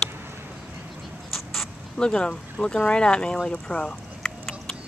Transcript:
Look at him, looking right at me like a pro.